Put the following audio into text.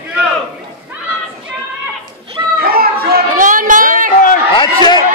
Come on, Mark! That's it.